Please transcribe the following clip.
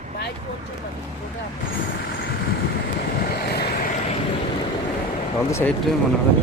Aldi side ରେ ମନେ।